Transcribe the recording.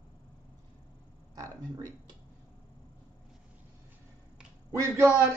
Adam Henrique. We've got